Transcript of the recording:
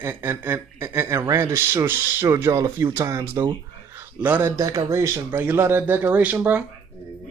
And Randy showed y'all a few times though. Love that decoration, bro. You love that decoration, bro?